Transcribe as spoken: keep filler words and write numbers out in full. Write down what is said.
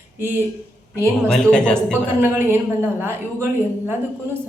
ಈ ಏನು ವಸ್ತು ಮೊಬೈಲ್ಗೆ ಜಾಸ್ತಿ. ಉಪಕರಣಗಳು ಏನು ಬಂದಾವಲ್ಲ, ಇವುಗಳು ಎಲ್ಲದಕ್ಕೂ.